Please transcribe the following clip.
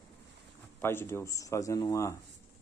A paz de Deus, fazendo uma